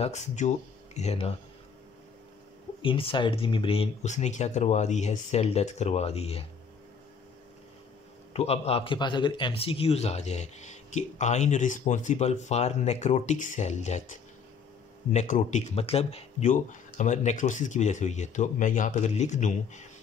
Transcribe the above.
Flux जो है ना inside the membrane, उसने क्या करवा दी है, सेल डेथ करवा दी है। तो अब आपके पास अगर MCQs आ जाए कि ion responsible for necrotic cell death, necrotic मतलब जो हमारे नेक्रोसिस की वजह से हुई है, तो मैं यहाँ पर अगर लिख दूँ।